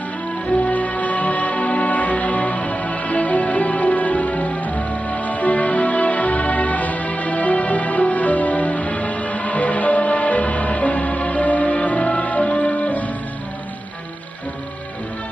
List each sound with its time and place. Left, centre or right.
0.7 s music: left